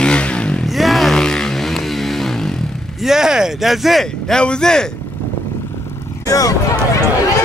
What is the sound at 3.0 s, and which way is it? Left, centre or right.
Speech, centre.